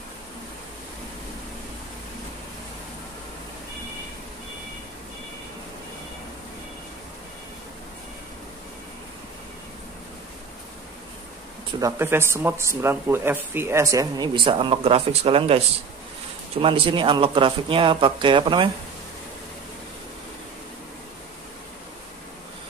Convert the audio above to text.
Sudah aktif ya, smooth 90 fps ya. Ini bisa unlock grafik sekalian guys. Cuman di sini unlock grafiknya pakai apa namanya?